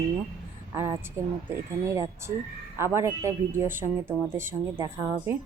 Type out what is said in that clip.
নিও। আর আজকের মতো এখানেই রাখছি, আবার একটা ভিডিওর সঙ্গে তোমাদের সঙ্গে দেখা হবে।